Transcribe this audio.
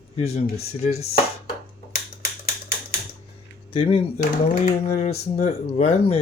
Yüzünü de sileriz. Demin mama yiyenler arasında verme.